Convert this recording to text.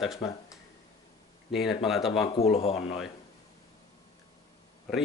Mä niin, että mä laitan vaan kulhoon noin.